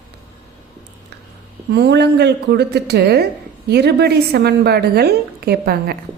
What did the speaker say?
மூலங்கள் கொடுத்துட்டு இருபடி சமன்பாடுகள் கேட்பாங்க.